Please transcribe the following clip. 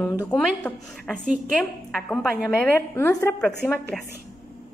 Un documento. Así que acompáñame a ver nuestra próxima clase.